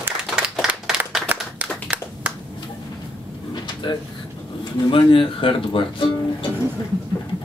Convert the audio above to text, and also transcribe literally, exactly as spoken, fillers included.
Так, внимание, хардбард.